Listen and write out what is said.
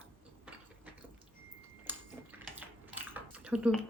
저도.